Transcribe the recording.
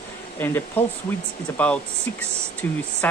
And the pulse width is about 6 to 7.